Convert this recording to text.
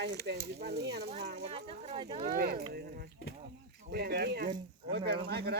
เห็นแปลงสีฟ้าเนี่ยน้ำทางบ่ แปลงเลยนะ แปลงนี่ โอ้ยแปลงไม้ก็ได้